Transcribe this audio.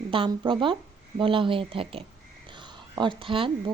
দাম প্রভাব বলা হয়ে থাকে। অর্থাৎ।